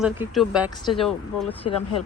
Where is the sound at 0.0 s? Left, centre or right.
Centre.